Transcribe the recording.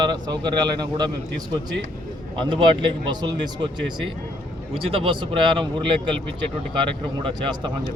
సౌకర్యాలైనా కూడా మేము తీసుకొచ్చి అందుబాటులోకి బస్సులు తీసుకొచ్చేసి ఉచిత బస్సు ప్రయాణం ఊర్లోకి కల్పించేటువంటి కార్యక్రమం కూడా చేస్తామని చెప్పి.